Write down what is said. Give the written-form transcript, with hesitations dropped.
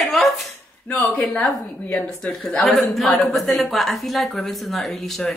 What? No, okay, love, we understood because I wasn't part of the thing. I feel like Robinson's not really showing.